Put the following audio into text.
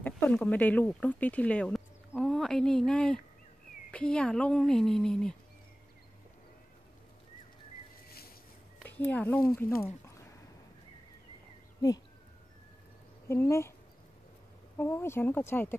แอปเปิลก็ไม่ได้ลูกเนาะปีที่แล้วเนาะอ๋อ ไอ้นี่ไง เพลี้ยลง นี่นี่นี่นี่ เพลี้ยลงพี่น้อง นี่ เห็นไหม โอ้ย ฉันก็ใช่แต่